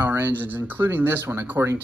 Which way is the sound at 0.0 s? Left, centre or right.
Right.